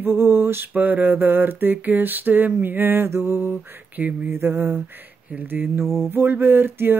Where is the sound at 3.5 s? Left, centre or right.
Right.